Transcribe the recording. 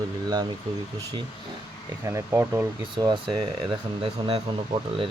আলহামদুলিল্লাহ, আমি খুবই খুশি। এখানে পটল কিছু আছে, দেখুন দেখুন এখনো পটলের।